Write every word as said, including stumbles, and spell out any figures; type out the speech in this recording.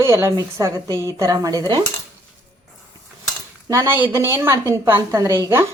ಎಲ್ಲ ಮಿಕ್ಸ್ ಆಗುತ್ತೆ ಈ ಥರ ಮಾಡಿದರೆ. ನಾನು ಇದನ್ನ ಏನು ಮಾಡ್ತೀನಪ್ಪ ಅಂತಂದರೆ ಈಗ.